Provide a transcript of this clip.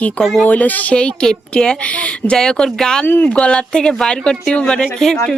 কি কব, হইলো সেই কেপটে। যাই হোক, ওর গান গলার থেকে বাইর করতেও মানে।